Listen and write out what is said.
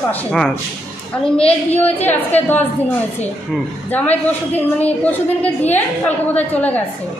পাশে। হ্যাঁ। আমি মেয়ের বিয়ে হয়েছে আজকে 10 দিন হয়েছে। জামাই পরশুদিন, মানে পরশুদিনকে দিয়ে কালকে বোধহয় চলে গেছে।